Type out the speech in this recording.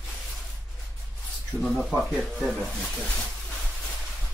Čudno da paket tebe ne čeka.